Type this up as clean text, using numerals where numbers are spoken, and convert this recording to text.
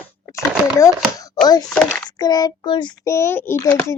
চলো ও সাবস্ক্রাইব করছে এটার জন্য।